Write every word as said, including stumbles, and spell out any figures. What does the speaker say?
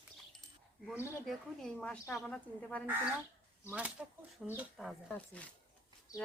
বন্ধুরা দেখুন, এই মাছটা আপনারা চিনতে পারেন কিনা। মাছটা খুব সুন্দর তাজা আছে।